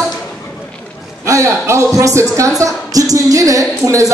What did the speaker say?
Haya, au prostate cancer. Kitu ingine unaweza.